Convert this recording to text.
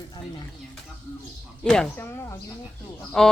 อันนั้น เอียง จังหม้ออยู่ในตู้ อ๋อ